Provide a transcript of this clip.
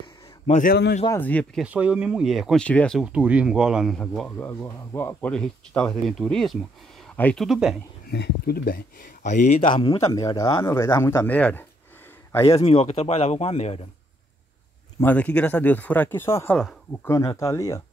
Mas ela não esvazia, porque só eu e minha mulher. Quando tivesse o turismo igual lá, quando a gente estava recebendo turismo, aí tudo bem, né? Tudo bem. Aí dava muita merda. Ah, meu velho, dava muita merda. Aí as minhocas trabalhavam com a merda. Mas aqui, graças a Deus, por aqui só, olha lá, o cano já tá ali, ó.